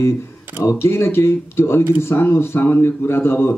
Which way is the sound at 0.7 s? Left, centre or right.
Left.